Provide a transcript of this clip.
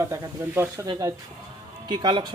দেখা দেবেন দর্শকের কাছে কি কালেকশন।